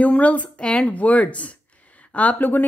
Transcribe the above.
Numerals and words. आप लोगों ने।